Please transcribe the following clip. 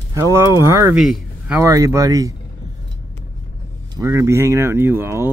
Hello, Harvey. How are you, buddy? We're going to be hanging out with you all.